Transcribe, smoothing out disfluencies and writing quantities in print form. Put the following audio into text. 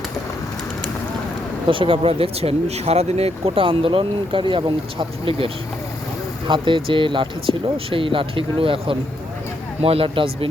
দর্শক, আপনারা দেখছেন সারাদিনে কোটা আন্দোলনকারী এবং ছাত্রলীগের হাতে যে লাঠি ছিল সেই লাঠিগুলো এখন ময়লার ডাস্টবিন।